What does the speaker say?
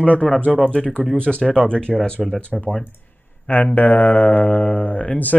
Similar to an observed object, you could use a StateObject here as well. That's my point. And